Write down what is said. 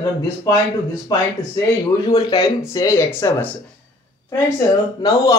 From this point to this point, say usual time, say x hours. Friends, now.